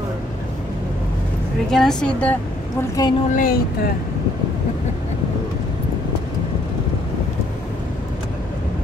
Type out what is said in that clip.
We're gonna see the volcano later.